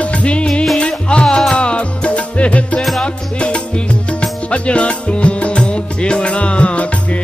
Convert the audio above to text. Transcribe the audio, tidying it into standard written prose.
سی آس اسے تے رکھ کے سجنا توں ڈھیونا۔